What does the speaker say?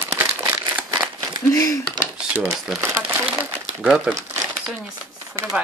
Все, оставь. Подходит. Гаток. Все, не срывай.